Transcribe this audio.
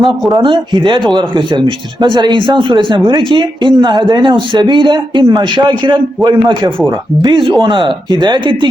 Kur'an'ı hidayet olarak göstermiştir. Mesela İnsan suresine buyuruyor ki inna hedeynehu sebile imma şakiren ve imma kefura. Biz ona hidayet ettik.